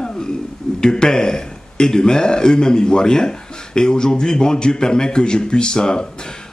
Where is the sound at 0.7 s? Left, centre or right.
Left.